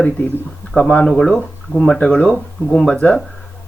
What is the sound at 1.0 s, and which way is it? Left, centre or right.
Speech, centre.